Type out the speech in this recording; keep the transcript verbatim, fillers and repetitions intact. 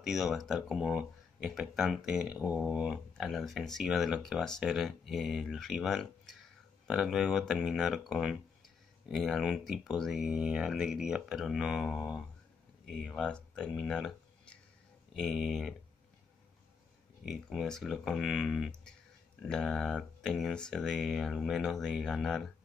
Va a estar como expectante o a la defensiva de lo que va a ser el rival, para luego terminar con eh, algún tipo de alegría, pero no eh, va a terminar, eh, como decirlo, con la tenencia de al menos de ganar.